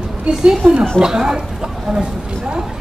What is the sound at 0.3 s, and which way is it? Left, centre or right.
Speech, centre.